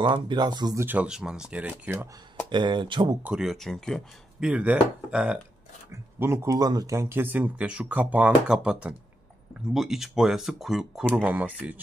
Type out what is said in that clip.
Biraz hızlı çalışmanız gerekiyor. Çabuk kuruyor çünkü. Bir de bunu kullanırken kesinlikle şu kapağını kapatın. Bu iç boyası kurumaması için.